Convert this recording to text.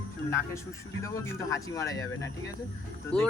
নাকে সুড়সুড়ি দেবো, কিন্তু হাঁচি মারা যাবে না, ঠিক আছে? তো।